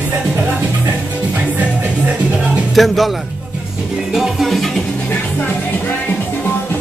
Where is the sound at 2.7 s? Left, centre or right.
Centre.